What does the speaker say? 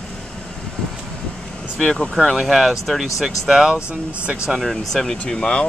This vehicle currently has 36,672 miles.